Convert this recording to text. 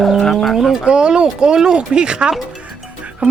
ลูกโอ้ลูกโอ้ลูกพี่ครับ